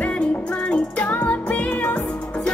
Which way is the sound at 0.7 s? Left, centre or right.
Left.